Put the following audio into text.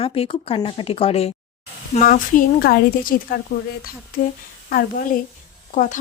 পেয়ে খুব কান্নাকাটি করে। মাফিন গাড়িতে চিৎকার করে থাকতে আর বলে, কথা।